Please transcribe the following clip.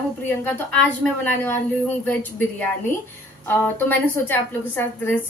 हूँ प्रियंका। तो आज मैं बनाने वाली हूँ वेज बिरयानी। तो मैंने सोचा आप लोगों के साथ।